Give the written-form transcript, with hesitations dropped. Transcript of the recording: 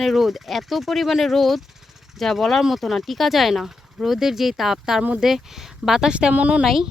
রোদ, এত পরিমাণে রোদ যা বলার মতো না, টিকা যায় না রোদের যেই তাপ, তার মধ্যে বাতাস তেমনও নাই।